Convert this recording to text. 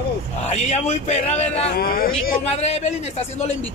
Ay, ella muy perra, ¿verdad? Mi comadre Evelyn está haciendo la invitación.